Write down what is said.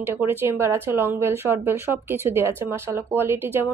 করে চেম্বার আছে, long bell, short bell সব কিছু দেওয়া আছে। মাশাআল্লাহ, কোয়ালিটি যেমন।